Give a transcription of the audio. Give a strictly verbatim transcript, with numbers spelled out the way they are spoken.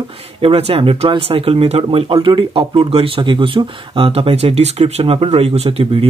एउटा चाहिँ हामीले trial cycle method मैले अलरेडी अपलोड गरिसकेको छु, तपाईँ चाहिँ डिस्क्रिप्सनमा पनि रहेको छ त्यो भिडियो।